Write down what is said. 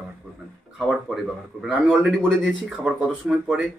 ব্যবহার করবেন, খাওয়ার পরে ব্যবহার করবেন। আমি অলরেডি বলে দিয়েছি খাবার কত সময় পরে।